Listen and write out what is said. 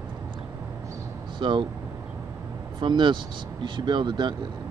So from this, you should be able to